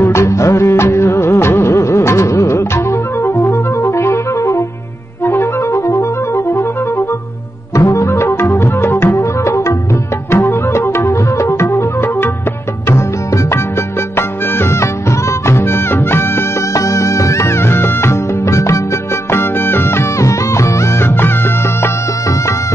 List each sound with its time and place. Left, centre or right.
0.0 s music: left
7.7 s music: left
14.1 s music: left
16.7 s music: left